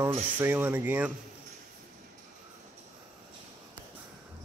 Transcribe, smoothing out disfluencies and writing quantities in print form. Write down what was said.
On the ceiling again.